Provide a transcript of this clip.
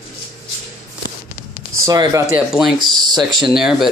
Sorry about that blank section there, but